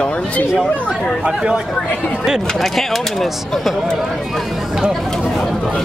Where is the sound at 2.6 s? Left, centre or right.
Centre.